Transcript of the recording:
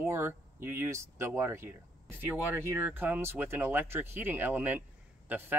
Or you use the water heater. If your water heater comes with an electric heating element, the